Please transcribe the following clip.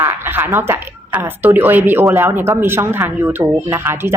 ๆนะคะ นอกจากสตูดิโอ ABO แล้วเนี่ยก็มีช่องทาง YouTube นะคะที่จะ